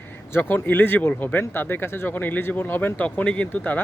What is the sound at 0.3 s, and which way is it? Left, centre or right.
Speech, left.